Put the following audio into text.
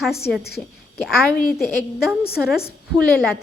ખાસિયત છે કે આવી રીતે એકદમ સરસ ફૂલેલા.